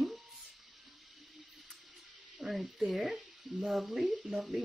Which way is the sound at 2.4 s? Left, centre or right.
Right.